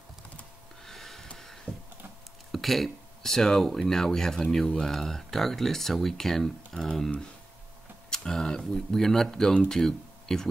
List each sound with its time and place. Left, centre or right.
0.8 s a sound: centre
2.5 s speech: centre
8.1 s speech: centre